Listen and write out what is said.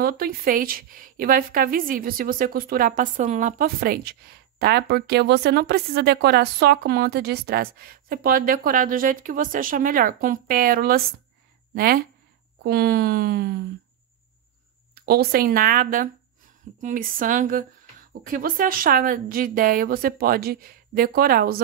Outro enfeite e vai ficar visível se você costurar passando lá pra frente, tá? Porque você não precisa decorar só com manta de strass. Você pode decorar do jeito que você achar melhor, com pérolas, né? Com... ou sem nada, com miçanga. O que você achar de ideia, você pode decorar.